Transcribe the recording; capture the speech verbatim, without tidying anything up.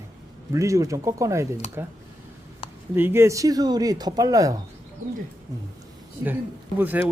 물리적으로 좀 꺾어놔야 되니까. 근데 이게 시술이 더 빨라요. 근데 음. 네. 보세요.